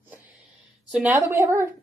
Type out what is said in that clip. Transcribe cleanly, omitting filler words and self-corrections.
So now that we have our